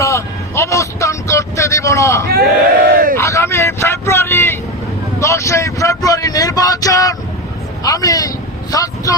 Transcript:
অবস্থান করতে দিব না। আগামী ফেব্রুয়ারি 10ই ফেব্রুয়ারি নির্বাচন, আমি ছাত্র।